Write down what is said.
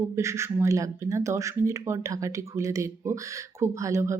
খুব বেশি সময় লাগবে না। 10 মিনিট পর ঢাকাটি খুলে দেখব খুব ভালোভাবে।